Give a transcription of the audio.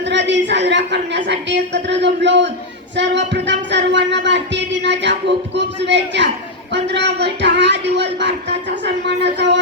दिन साजरा करण्यासाठी एकत्र जमलो आहोत. सर्वप्रथम सर्वांना भारतीय दिनाच्या खूप खूप शुभेच्छा. 15 ऑगस्ट हा दिवस भारताचा सन्मानाचा.